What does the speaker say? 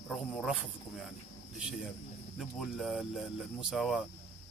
رغم رفضكم يعني للشيء هذا. نبوا المساواة.